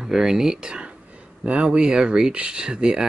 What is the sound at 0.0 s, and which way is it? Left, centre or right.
Speech, centre.